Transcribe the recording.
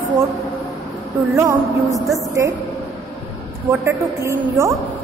For too long, use the tap water to clean your.